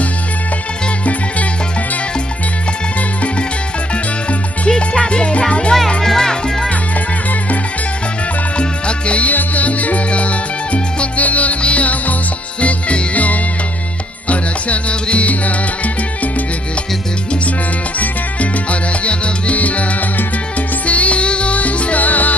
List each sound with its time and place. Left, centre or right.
4.6 s music: left
5.7 s music: centre
8.5 s music: left
9.3 s music: left
17.9 s music: left
22.0 s music: left